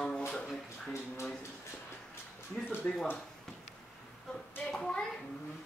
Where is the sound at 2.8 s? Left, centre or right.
Left.